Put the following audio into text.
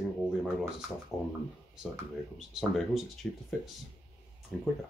All the immobiliser stuff on certain vehicles. Some vehicles it's cheaper to fix and quicker.